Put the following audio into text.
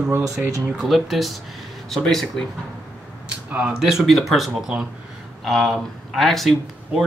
Royal Sage and Eucalyptus. So basically, this would be the Percival clone. I actually